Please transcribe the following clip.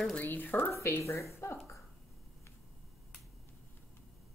Read her favorite book.